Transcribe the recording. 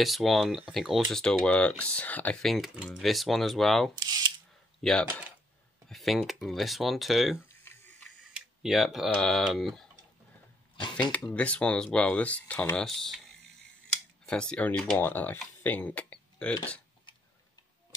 This one, I think, also still works. I think this one as well. Yep. I think this one too. Yep. I think this one as well, this Thomas. That's the only one, and I think it.